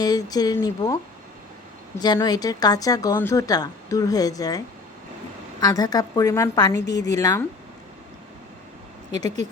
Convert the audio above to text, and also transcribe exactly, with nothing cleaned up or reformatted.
চেড়ে নিব যেন এটার কাঁচা গন্ধটা দূর হয়ে যায়। আধা কাপ পরিমাণ পানি দিয়ে দিলাম। এটাকে।